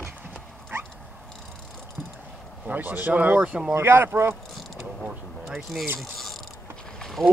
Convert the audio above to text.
Nice and slow. Don't horse him, Marshall. You got it, bro. Don't horse him, man. Nice and easy.